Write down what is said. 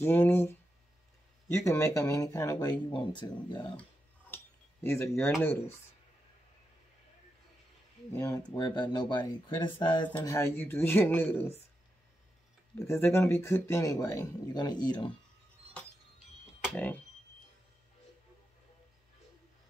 Skinny. You can make them any kind of way you want to, y'all. These are your noodles. You don't have to worry about nobody criticizing how you do your noodles, because they're going to be cooked anyway. You're going to eat them. Okay.